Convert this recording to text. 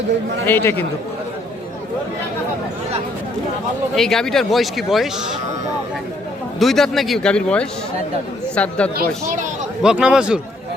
এইটা কিন্তু এই গাভীটার বয়স কি? বয়স দুই দাঁত নাকি গাভীর বয়স? চার দাঁত বয়স। বকনা বাছুর।